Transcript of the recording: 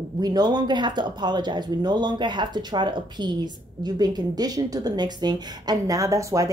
We no longer have to apologize. We no longer have to try to appease. You've been conditioned to the next thing. And now that's why